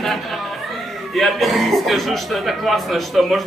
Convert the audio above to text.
Я опять-таки скажу, что это классно, что можно.